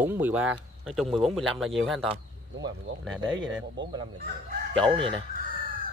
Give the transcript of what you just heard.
13, nói chung 14 15 là nhiều hả anh Toàn? Đúng rồi, 14. Nè, đế vậy nè. 4 15 là nhiều. Chỗ này nè.